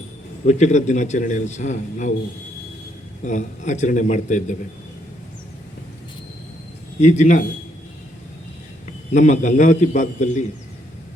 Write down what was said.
ವಕೀಲರ ದಿನಾಚರಣೆಯನ್ನು ಸಹ ನಾವು ಆಚರಣೆ ಮಾಡ್ತಾ ಇದ್ದೇವೆ. ಈ ದಿನ ನಮ್ಮ ಗಂಗಾವತಿ ಭಾಗದಲ್ಲಿ.